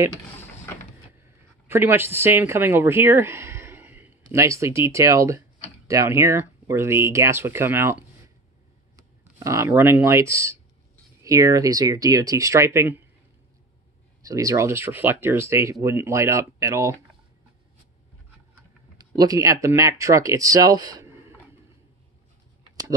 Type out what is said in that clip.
Pretty much the same coming over here. Nicely detailed down here where the gas would come out. Running lights here. These are your DOT striping. So these are all just reflectors. They wouldn't light up at all. Looking at the Mack truck itself, the